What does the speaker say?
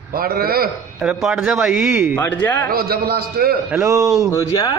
पाड़ रे। अरे पाट जा भाई। पाट जा। अरे जब लास्ट। हेलो। हो जा।